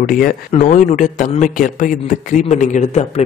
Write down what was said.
நோயினுடைய தன்மைக்கேற்ப இந்த க்ரீமை நீங்கள் எடுத்து அப்ளை.